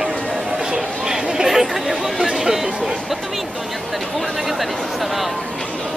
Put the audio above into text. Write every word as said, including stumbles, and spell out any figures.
なんかね、本当にね、バドミントンやったりボール投げたりしたら。